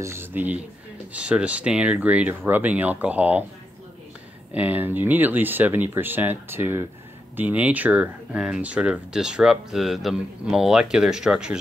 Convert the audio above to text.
Is the sort of standard grade of rubbing alcohol, and you need at least 70% to denature and sort of disrupt the molecular structures.